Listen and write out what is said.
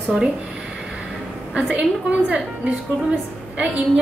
Sorry. Hanesan imi komesa, deskulpa, mas imi-nia